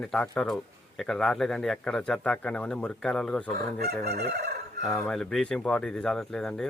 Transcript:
Tractor ఇక్కడ రావట్లేదండి. ఎక్కడ చెత్త అక్కడనే ఉంది. మురికాలు కూడా శుభ్రం చేయట్లేదండి. మళ్ళీ బ్లీచింగ్ పౌడర్ ఇది చల్లట్లేదండి.